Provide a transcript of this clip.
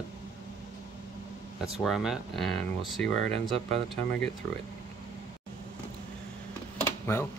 That's where I'm at, and we'll see where it ends up by the time I get through it. Well,